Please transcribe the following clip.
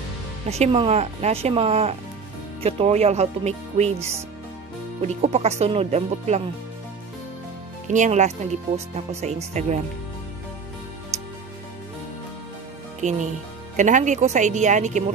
Na siya mga tutorial how to make waves. Pwede ko pa kasunod, ambot lang. Kini ang last na gi-post nako sa Instagram. Kini. Ganahan kay ko sa idea ni kay.